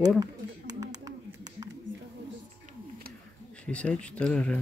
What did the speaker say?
64 гривні.